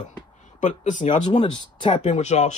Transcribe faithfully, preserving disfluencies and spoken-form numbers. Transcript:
But listen, y'all, I just wanna just tap in with y'all.